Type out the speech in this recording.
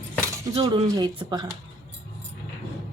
जोडून घ्यायचं पहा.